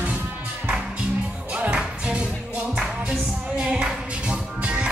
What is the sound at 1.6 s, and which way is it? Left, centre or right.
Music, centre.